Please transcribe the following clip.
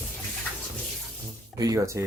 여기가 제